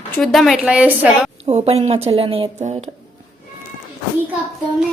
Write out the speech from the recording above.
చూద్దాం ఎట్లా చేస్తారో. ఓపెనింగ్ మా చెల్లెని చేస్తారు. ఈ కప్తోనే.